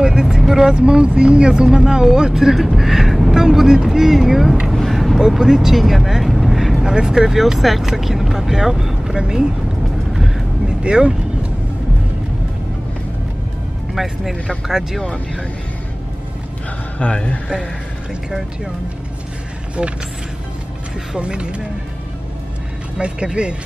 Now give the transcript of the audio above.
Ele segurou as mãozinhas uma na outra. Tão bonitinho. Ou bonitinha, né? Ela escreveu o sexo aqui no papel pra mim. Me deu. Mas nele tá com cara de homem, honey. Ah, é? É, tem cara de homem. Ops. Se for menina. Mas quer ver?